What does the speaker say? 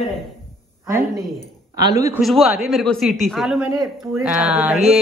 आलू नहीं है, आलू की खुशबू आ रही है मेरे को सीटी से। आलू मैंने पूरे ये।